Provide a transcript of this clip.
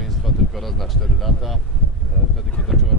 Tylko raz na 4 lata. Wtedy, kiedy zacząłem